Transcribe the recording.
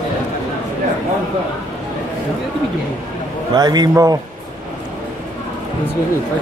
Vai Mimmo.